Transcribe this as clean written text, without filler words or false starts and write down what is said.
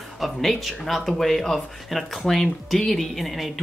of nature, not the way of an acclaimed deity in a